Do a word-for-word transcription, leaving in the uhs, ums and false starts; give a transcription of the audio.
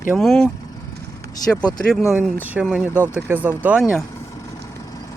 Йому ще потрібно, він ще мені дав таке завдання.